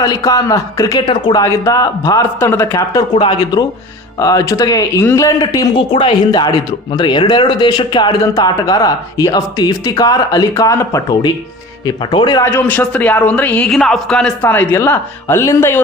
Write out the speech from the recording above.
Ali Khan cricketer ಕೂಡ ಆಗಿದ್ದ, ಭಾರತ ತಂಡದ ಕ್ಯಾಪ್ಟನ್ ಕೂಡ ಆಗಿದ್ರು. ಜೊತೆಗೆ ಇಂಗ್ಲೆಂಡ್ ಟೀಮ್ಗೂ ಕೂಡ ಹಿಂದೆ ಆಡಿದ್ರು. ಅಂದರೆ ಎರಡೆರಡು ದೇಶಕ್ಕೆ ಆಡಿದಂಥ ಆಟಗಾರ ಈ ಇಫ್ತಿಕಾರ್ ಅಲಿ ಖಾನ್ ಪಟೌಡಿ. ಈ ಪಟೌಡಿ ರಾಜವಂಶಸ್ಥರು ಯಾರು ಅಂದರೆ ಈಗಿನ ಅಫ್ಘಾನಿಸ್ತಾನ ಇದೆಯಲ್ಲ, ಅಲ್ಲಿಂದ ಇವರು.